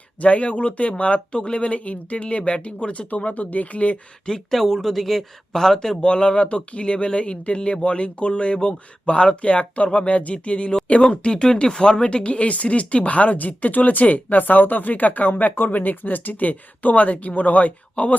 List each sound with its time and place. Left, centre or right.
0.2 s speech: left
4.3 s speech: centre; by 18.1 s left